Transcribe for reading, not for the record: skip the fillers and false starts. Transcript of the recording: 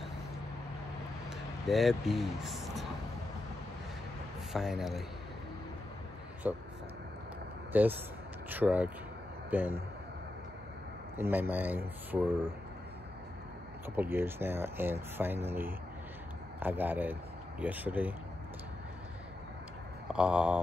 The beast. Finally. So this truck been in my mind for a couple years now, and finally I got it yesterday.